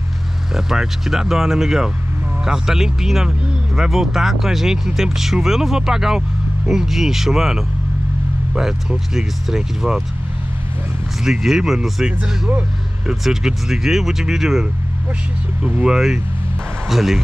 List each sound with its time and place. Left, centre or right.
0.6 s speech: centre
11.2 s speech: centre
12.2 s speech: centre
13.1 s speech: centre